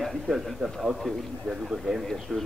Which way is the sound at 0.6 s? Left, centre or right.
Right.